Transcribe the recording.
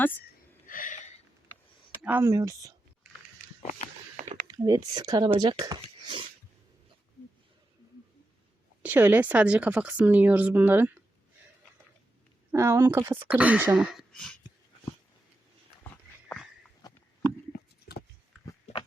Almıyoruz. Evet, karabacak. Şöyle sadece kafa kısmını yiyoruz bunların. Ha, onun kafası kırılmış ama.